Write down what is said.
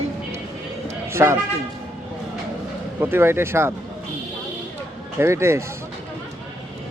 স্বাদ, প্রতি বাইটে স্বাদ, হেভি টেস্ট।